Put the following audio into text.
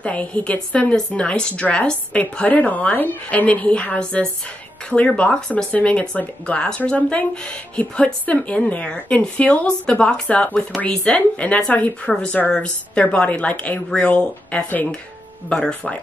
He gets them this nice dress, they put it on, and then he has this clear box, I'm assuming it's like glass or something. He puts them in there and fills the box up with resin, and that's how he preserves their body like a real effing butterfly.